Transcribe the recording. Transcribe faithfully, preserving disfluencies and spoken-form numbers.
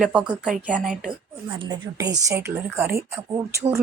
ഒക്കെ കഴിക്കാനായിട്ട് നല്ലൊരു ടേസ്റ്റായിട്ടുള്ളൊരു കറി. അപ്പോൾ ചോറിന്.